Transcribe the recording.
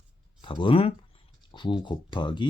답은 9 곱하기